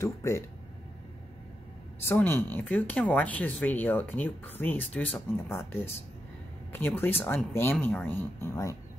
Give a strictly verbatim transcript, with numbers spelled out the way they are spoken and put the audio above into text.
Stupid. Sony, if you can watch this video, can you please do something about this? Can you please unban me or anything? Like,